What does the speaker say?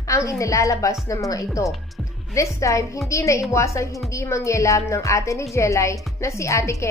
Ang inilalabas ng mga ito. This time, hindi naiwasang hindi mangyalam ng ate ni Jelai na si Ate.